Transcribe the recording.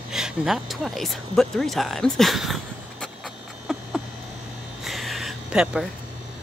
Not twice, but three times. Pepper.